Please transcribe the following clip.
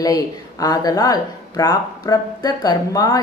ஆதலால் பிராரப்த கர்மா.